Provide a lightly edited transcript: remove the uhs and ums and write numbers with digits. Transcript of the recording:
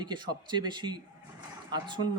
সবচেয়ে বেশি আচ্ছন্ন।